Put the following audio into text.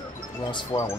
Last flat one.